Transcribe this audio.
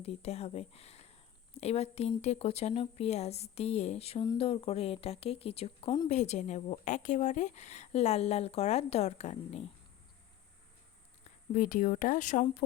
দিতে হবে। এবার 3টে কোচানো পেঁয়াজ দিয়ে সুন্দর করে এটাকে কিছুক্ষণ ভেজে নেব, একেবারে লাল লাল করার দরকার নেই। ভিডিওটা সম্পূর্ণ।